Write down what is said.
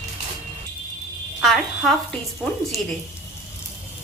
আর half teaspoon জিরে।